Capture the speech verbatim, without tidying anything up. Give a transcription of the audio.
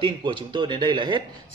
Tin của chúng tôi đến đây là hết.